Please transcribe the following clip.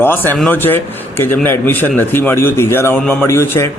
Loss એમનો છે કે જેમને એડમિશન નથી મળ્યું, ત્રીજા રાઉન્ડમાં મળ્યું છે.